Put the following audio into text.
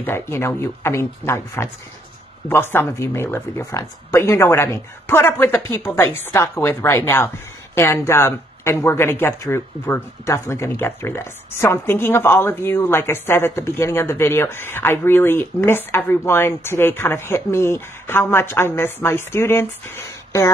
That, you know, I mean, not your friends. Well, some of you may live with your friends, but you know what I mean. Put up with the people that you're stuck with right now. And we're going to get through. We're definitely going to get through this. So I'm thinking of all of you. Like I said at the beginning of the video, I really miss everyone. Today kind of hit me how much I miss my students.